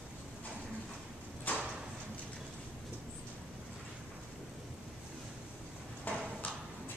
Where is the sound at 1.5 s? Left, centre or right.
Left.